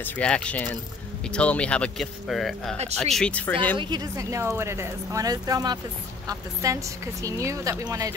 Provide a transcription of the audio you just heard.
His reaction. We told him we have a gift for a treat for him. That way he doesn't know what it is. I wanted to throw him off the scent because he knew that we wanted.